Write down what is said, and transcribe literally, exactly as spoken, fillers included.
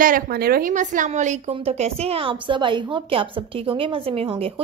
रहमान रहीम, अस्सलाम वालेकुम। तो कैसे हैं आप सब? I hope कि आप सब ठीक होंगे, मज़े में होंगे।